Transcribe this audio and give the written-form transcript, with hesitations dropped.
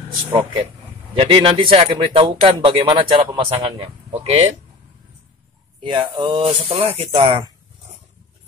sprocket. Jadi nanti saya akan beritahukan bagaimana cara pemasangannya. Oke? Ya, setelah kita